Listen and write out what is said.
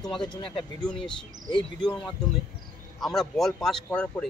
তোমাদের জন্য একটা ভিডিও নিয়ে এসেছি। এই ভিডিওর মাধ্যমে আমরা বল পাস করার পরে।